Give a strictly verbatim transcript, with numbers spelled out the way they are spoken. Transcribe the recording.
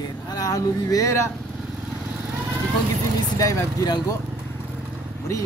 Hari ahantu bibera, kuko ngize iminsi ndabibabwira ngo muri.